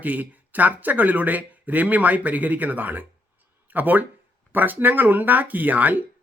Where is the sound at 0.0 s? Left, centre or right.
Right.